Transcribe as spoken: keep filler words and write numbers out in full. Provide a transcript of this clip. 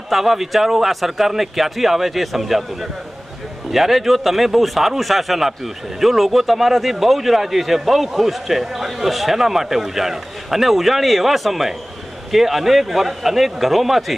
આવા વિચારો આ સરકારને ક્યાંથી આવે છે એ સમજાતું નથી. જ્યારે જો તમે બહુ સારું શાસન આપ્યું છે, જો લોકો તમારાથી બહુ જ રાજી છે, બહુ ખુશ છે, તો શેના માટે ઉજાણી? અને ઉજાણી એવા સમયે કે અનેક અનેક ઘરોમાંથી.